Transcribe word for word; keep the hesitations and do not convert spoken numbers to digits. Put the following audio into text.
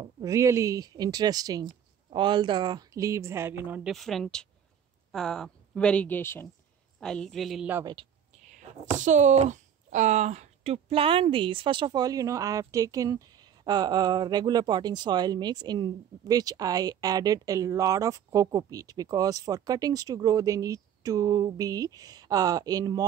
Really interesting. All the leaves have, you know, different, uh, variegation. I really love it. So, uh, to plant these, first of all, you know, I have taken a, a regular potting soil mix in which I added a lot of coco peat, because for cuttings to grow, they need to be, uh, in